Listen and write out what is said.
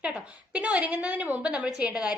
കേട്ടോ. പിന്നെ ഒരുങ്ങുന്നതിന് മുമ്പ് നമ്മൾ ചെയ്യേണ്ട കാര്യം.